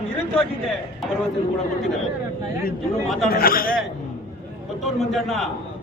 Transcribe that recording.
ನಿರುದ್ಯೋಗಿದೆ ಭರವಸೆ ಕೂಡ ಕೊಟ್ಟಿದ್ದಾರೆ. ಇನ್ನು ಮಾತಾಡೋದಿದ್ದಾರೆ ಕೊತ್ತೂರು ಮಂಜಣ್ಣ.